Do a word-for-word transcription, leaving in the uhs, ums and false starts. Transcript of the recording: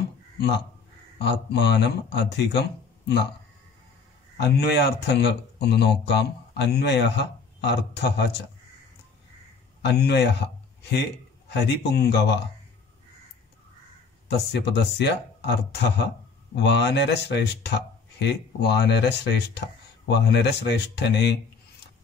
ന. ആത്മാനം അധികം ന. അന്വയാർത്ഥങ്ങൾ ഒന്ന് നോക്കാം. അന്വയഃ അർത്ഥഃ ച. അന്വയഃ ഹേ ഹരിപുങ്കവ, തസ്യ പദസ്യ അർത്ഥഃ വാനരശ്രേഷ്ഠ, ഹേ വാനരശ്രേഷ്ഠ, വാനരശ്രേഷ്ഠനെ.